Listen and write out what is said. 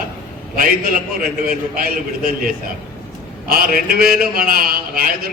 రైతులకు 2000 రూపాయలు విడుదల చేశారు. ఆ 2000 మన రాయదుర్గ.